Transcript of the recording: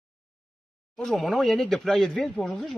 Bonjour, mon nom est Yannick de Poulailler de Ville. Puis aujourd'hui, je